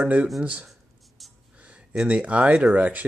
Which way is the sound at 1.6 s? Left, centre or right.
Right.